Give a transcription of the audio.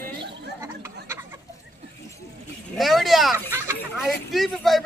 எப்படியா அது DP pipe.